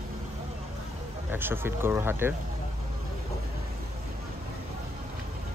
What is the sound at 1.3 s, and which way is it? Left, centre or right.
Speech, centre.